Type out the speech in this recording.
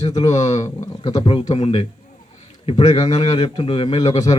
పరిస్థితులు గత ప్రభుత్వం ఉండే. ఇప్పుడే గంగన్న గారు చెప్తుండ్రు, ఎమ్మెల్యే ఒకసారి.